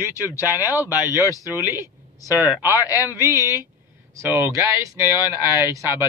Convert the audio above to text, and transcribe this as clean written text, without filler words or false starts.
YouTube channel by yours truly, Sir RMV. So guys, ngayon ay Sabado.